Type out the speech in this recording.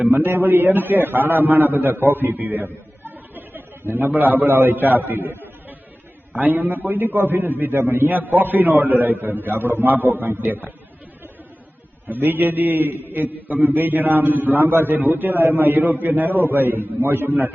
મને વળી એમ કે ખાડા માણા બધા કોફી પીવે એમ, ને નબળા હબળા હોય ચા પીવે. અહીં અમે કોઈ દી કોફી નથી પીતા, પણ અહીંયા કોફીનો ઓર્ડર આપ્યો એમ કે આપણો માપો કંઈક દેખાય. બીજે દી એક અમે બે જણા આમ લાંબા થઈને ઉતરેલા, એમાં યુરોપિયન આવ્યો ભાઈ મોસમના.